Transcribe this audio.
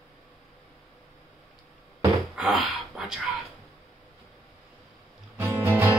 Ah, matcha.